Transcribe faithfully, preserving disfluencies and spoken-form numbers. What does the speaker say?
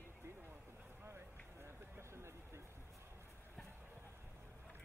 Non, comme ça. Elle a un peu de personnalité.